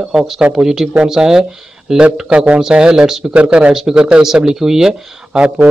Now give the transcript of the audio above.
Aux का positive कौन सा है, लेफ्ट का कौन सा है, लेफ्ट स्पीकर का, राइट स्पीकर का, ये सब लिखी हुई है। आप।